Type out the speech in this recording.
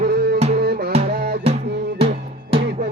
गुरु महाराज की जय. श्री.